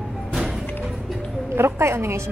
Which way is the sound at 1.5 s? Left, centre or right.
Right.